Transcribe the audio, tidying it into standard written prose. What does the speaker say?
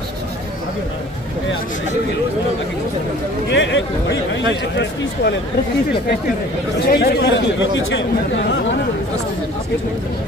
ये ट्रस्टीज को पीछे।